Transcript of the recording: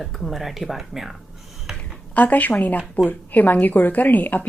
मराठी बातम्या. आकाशवाणी नागपूर, हेमांगी कुलकर्णी आपली.